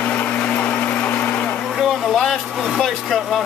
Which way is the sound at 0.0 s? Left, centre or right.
Left.